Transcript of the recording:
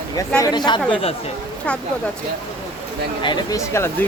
ঠিক আছে, এটা 7 গজ আছে। 7 গজ আছে। আর এটা পেস্ট কালার দুই।